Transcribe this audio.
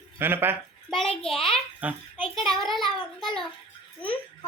ಏನಪ್ಪ? ಬೆಳಗ್ಗೆ ಈ ಕಡೆ ಅವರಲ್ಲ ಅಂಕಲು.